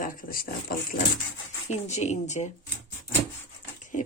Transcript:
Arkadaşlar balıklar ince ince.